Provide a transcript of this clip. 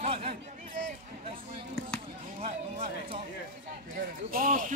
Two balls,